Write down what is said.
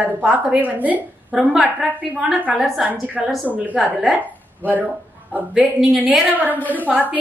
அது பார்க்கவே வந்து ரொம்ப அட்ராக்டிவான கலர்ஸ், 5 கலர்ஸ் உங்களுக்கு அதுல வரும். நீங்க நேரா வரும்போது பார்த்தே.